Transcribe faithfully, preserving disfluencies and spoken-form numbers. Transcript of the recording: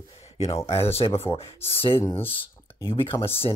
You know, as I said before, sins, you become a sin.